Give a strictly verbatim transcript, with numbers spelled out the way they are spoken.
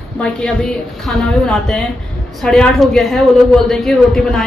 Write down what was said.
बाकी अभी खाना भी बनाते हैं, साढ़े आठ हो गया है। वो लोग बोलते हैं कि रोटी बनाए।